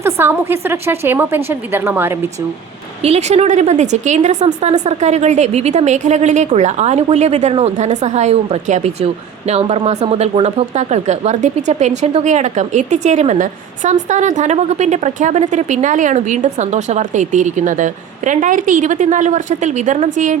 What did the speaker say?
സാമൂഹ്യ സുരക്ഷാ ക്ഷേമ പെൻഷൻ വിതരണം ആരംഭിച്ചു. ഇലക്ഷനോടനുബന്ധിച്ച് കേന്ദ്ര സംസ്ഥാന സർക്കാരുകളുടെ വിവിധ മേഖലകളിലേക്കുള്ള ആനുകൂല്യ വിതരണവും ധനസഹായവും പ്രഖ്യാപിച്ചു. നവംബർ മാസം മുതൽ ഗുണഭോക്താക്കൾക്ക് വർദ്ധിപ്പിച്ച പെൻഷൻ തുകയടക്കം എത്തിച്ചേരുമെന്ന് സംസ്ഥാന ധനവകുപ്പിന്റെ പ്രഖ്യാപനത്തിന് പിന്നാലെയാണ് വീണ്ടും സന്തോഷവാർത്ത എത്തിയിരിക്കുന്നത്. 2024 വർഷത്തിൽ വിതരണം ചെയ്യേണ്ടി